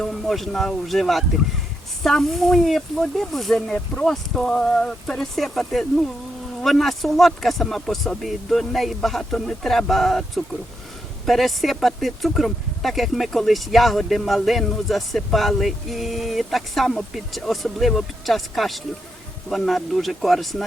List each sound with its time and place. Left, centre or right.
0.0 s speech: centre